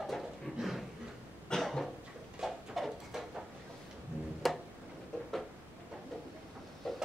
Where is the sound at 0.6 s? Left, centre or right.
Centre.